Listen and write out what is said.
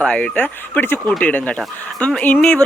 ആയിട്ട് പിടിച്ച് കൂട്ടിയിടും കേട്ടോ. അപ്പം ഇനി.